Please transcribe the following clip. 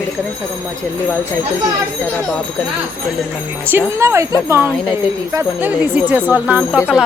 అందుకనే సగం మా చెల్లి వాళ్ళు సైకిల్ తీసిస్తారా బాబుకని తీసుకెళ్ళిందనమాట. చిన్నవైతే బట్ మా ఆయన అయితే బాగుంటాయి, పెద్దవి తీసి ఇచ్చేసేవాళ్ళు నా తొక్కల.